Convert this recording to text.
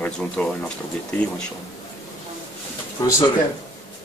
Raggiunto il nostro obiettivo, insomma. Professore.